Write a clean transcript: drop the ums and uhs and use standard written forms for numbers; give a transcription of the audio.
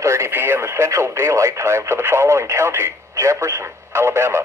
30 p.m. Central Daylight Time for the following county, Jefferson, Alabama.